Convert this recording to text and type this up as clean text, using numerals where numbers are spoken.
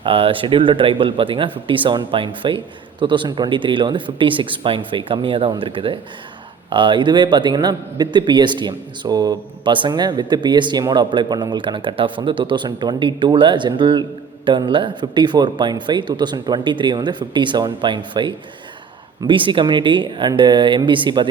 Scheduled tribal பார்த்தீங்கன்னா 57.5, 2023ல் வந்து 56.5, கம்மியாக தான் வந்திருக்குது. இதுவே பார்த்தீங்கன்னா with PSTM, so பசங்க வித்து பிஎஸ்டிஎம்மோட அப்ளை பண்ணவங்களுக்கான கட் ஆஃப் வந்து 2022ல் ஜென்ரல் டேர்னில் 54.5, 2023 வந்து 57.5. BC community and MBC.